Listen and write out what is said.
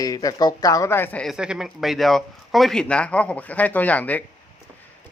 แบบเกาๆก็ได้ใส่เอเซแค่ใบเดียวก็ไม่ผิดนะ เพราะผมให้ตัวอย่าง deck